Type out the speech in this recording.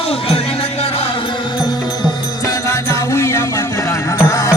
घरी नका राहू, चला जाऊया मतदानाला.